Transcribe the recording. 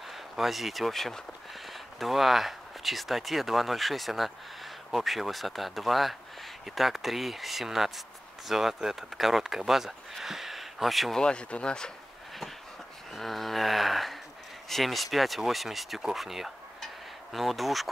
Возить. В общем, 2 в чистоте, 2,06 она общая высота. 2 и так 3,17. Этот, короткая база. В общем, влазит у нас 75-80 тюков в нее. Ну, двушку.